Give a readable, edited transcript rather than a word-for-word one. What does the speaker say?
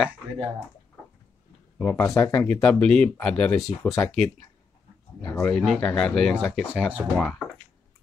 Beda. Domba pasar kan kita beli ada resiko sakit. Nah, kalau ini kagak ada yang sakit, sehat semua.